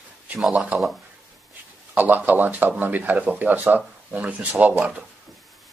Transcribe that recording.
Kim Allah Taala'nın kitabından bir hərf oxuyarsa, onun üçün savab vardır.